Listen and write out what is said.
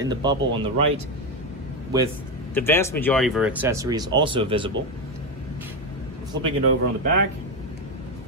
In the bubble on the right, with the vast majority of her accessories also visible. Flipping it over on the back,